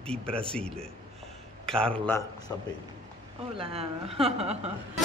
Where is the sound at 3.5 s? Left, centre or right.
Right.